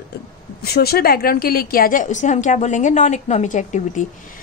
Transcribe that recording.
Social background के लिए किया जाए उसे हम क्या बोलेंगे, non economic activity.